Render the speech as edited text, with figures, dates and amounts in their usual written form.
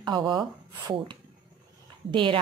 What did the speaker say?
our food. There